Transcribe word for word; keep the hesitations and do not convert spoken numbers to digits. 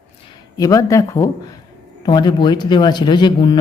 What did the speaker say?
এবার দেখো, তোমাদের বইতে দেওয়া ছিল যে গুণ।